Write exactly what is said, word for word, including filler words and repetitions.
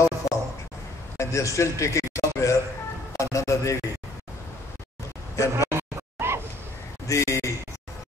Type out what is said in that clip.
Found, and they're still ticking somewhere on Nanda Devi. And when the